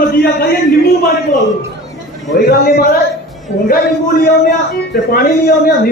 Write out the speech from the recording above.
मर्जी आखा दी ऐ, नींबू पानी पलाओ। कोई गल्ल निं महाराज, हून गै नींबू लेई औने आं ते पानी लेई औने आं।